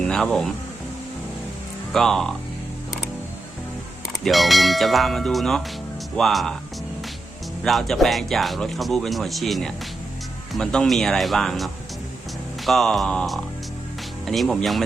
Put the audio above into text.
นะครับผม ก็ เดี๋ยวผมจะพามาดูเนาะว่า เราจะแปลงจากรถคาบูเป็นหัวฉีดเนี่ย มันต้องมีอะไรบ้างเนาะ ก็ อันนี้ผมยังไม่